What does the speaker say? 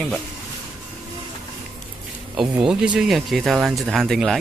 Mbak. Oke cuy ya, kita lanjut hunting lagi.